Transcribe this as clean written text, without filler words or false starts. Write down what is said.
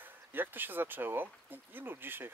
Jak to się zaczęło i ilu dzisiaj